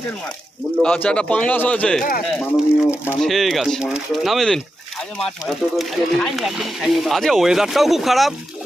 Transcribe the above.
আচ্ছা, একটা পাঙ্গাস হয়েছে। ঠিক আছে, নামিয়ে দিন। আজকে ওয়েদারটাও খুব খারাপ।